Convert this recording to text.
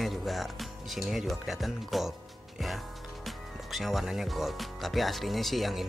Juga di sini juga kelihatan gold ya, boxnya warnanya gold, tapi aslinya sih yang ini.